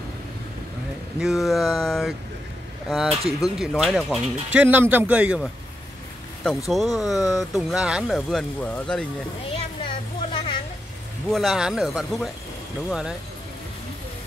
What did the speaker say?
Đấy, như chị Vững chị nói là khoảng trên 500 cây cơ mà. Tổng số tùng La Hán ở vườn của gia đình này. Đấy, em là vua La Hán đấy. Vua La Hán ở Vạn Phúc đấy. Đúng rồi đấy.